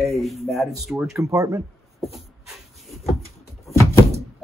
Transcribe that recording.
A matted storage compartment.